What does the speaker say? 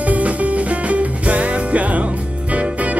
Come.